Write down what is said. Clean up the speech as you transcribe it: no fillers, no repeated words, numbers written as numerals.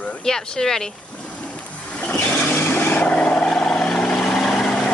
Yep, she's ready.